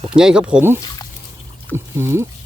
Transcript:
บักใหญ่ครับผม อื้อหือ